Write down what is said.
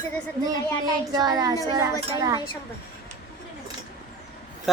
नीट नीट, Swara Swara Swara. 100.